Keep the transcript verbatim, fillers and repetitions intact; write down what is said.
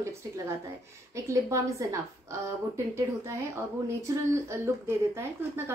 Lipstick लगाता है, like lip balm is enough, वो टिंटेड होता है और वो नेचुरल लुक दे देता है, तो इतना।